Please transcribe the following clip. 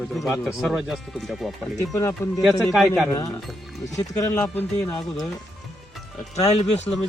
0072 सर्वात जास्त तुमच्या वापरले. ते पण आपण देताना त्याचं काय कारण पण आहे ना, नेमकं? शेतकऱ्यांना आपण ते ना अगोदर ट्रायल बेसला म्हणजे.